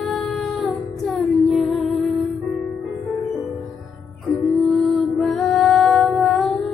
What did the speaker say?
Altarnya ku bawa.